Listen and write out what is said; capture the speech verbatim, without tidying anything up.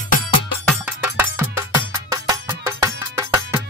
(no speech)